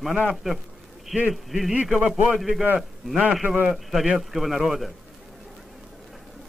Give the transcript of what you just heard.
Космонавтов в честь великого подвига нашего советского народа.